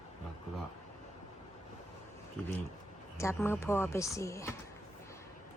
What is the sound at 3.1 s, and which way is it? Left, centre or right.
A woman's voice, centre.